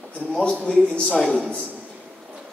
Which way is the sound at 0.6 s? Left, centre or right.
Centre.